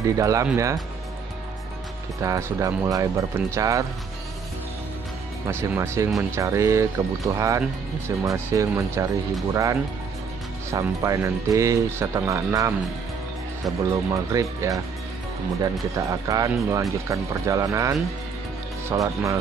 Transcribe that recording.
Di dalam ya, kita sudah mulai berpencar, masing-masing mencari kebutuhan, masing-masing mencari hiburan sampai nanti 5:30 sebelum maghrib ya. Kemudian kita akan melanjutkan perjalanan sholat.